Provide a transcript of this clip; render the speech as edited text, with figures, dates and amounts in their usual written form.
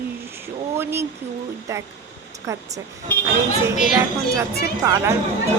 ভীষণই কিউট দেখাচ্ছে। আর এই যে এরা এখন যাচ্ছে পাড়ার পুজো।